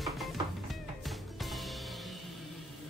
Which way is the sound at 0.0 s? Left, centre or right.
Centre.